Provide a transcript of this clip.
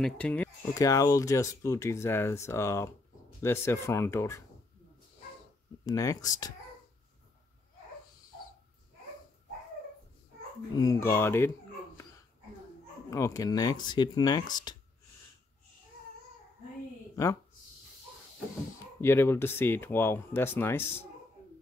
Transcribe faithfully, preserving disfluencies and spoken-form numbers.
Connecting it. Okay, I will just put it as uh, let's say front door. Next. Got it. Okay, next, hit next. Oh, you're able to see it. Wow, that's nice.